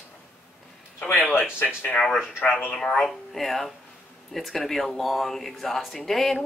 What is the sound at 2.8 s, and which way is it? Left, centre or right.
Speech, centre.